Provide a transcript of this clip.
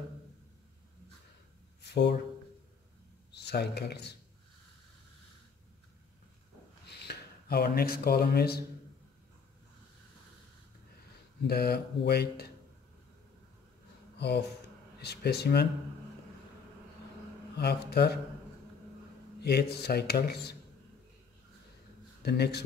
4 cycles. Our next column is the weight of specimen after 8 cycles. The next